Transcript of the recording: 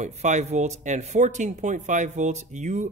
5 volts and 14.5 volts, you